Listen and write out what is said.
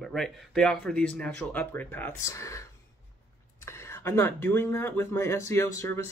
Right? They offer these natural upgrade paths. I'm not doing that with my SEO service.